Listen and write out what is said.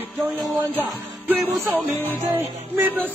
ပြောရင်ဝမ်းကြတွေ့ဖို့ဆောင်နေတယ်မင်း။